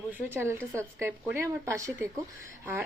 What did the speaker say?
অবশ্যই চ্যানেলটা সাবস্ক্রাইব করে আমার পাশে থেকো। আর